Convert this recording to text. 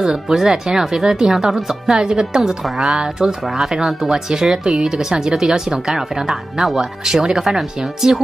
子不是在天上飞，它在地上到处走。那这个凳子腿啊、桌子腿啊非常多，其实对于这个相机的对焦系统干扰非常大。那我使用这个翻转屏，几乎。